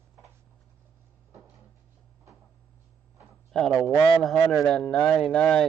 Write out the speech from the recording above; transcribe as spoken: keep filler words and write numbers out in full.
Out of one hundred ninety-nine.